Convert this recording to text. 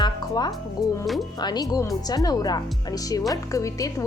नाखवा, गोमू आणि गोमूचा नवरा. आणि शेवट कवितेत.